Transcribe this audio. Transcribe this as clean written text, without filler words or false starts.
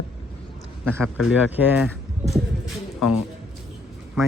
นะครับ ก็เหลือแค่ห้อง